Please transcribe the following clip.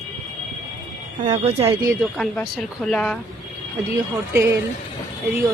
দেখো চারিদিকে দোকান পাশের খোলা, ওদিকে হোটেল, এদিকে।